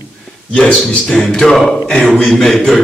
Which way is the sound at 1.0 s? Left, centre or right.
Centre.